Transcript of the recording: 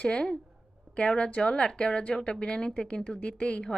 কেওড়া জল, আর কেওড়া জলটা বিরিয়ানিতে কিন্তু দিতেই হয়।